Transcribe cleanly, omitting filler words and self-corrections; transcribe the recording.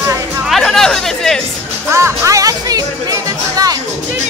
I don't know who this is. I actually made this event. Did